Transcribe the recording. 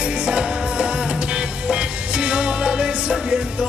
Si no la besa el viento.